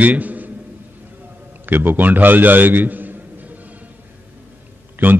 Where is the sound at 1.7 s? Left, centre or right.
Right.